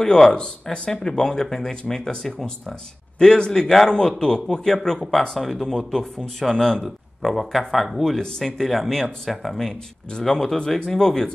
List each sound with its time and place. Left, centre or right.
0.0 s speech: centre
4.9 s speech: centre
5.2 s speech: centre
8.0 s speech: centre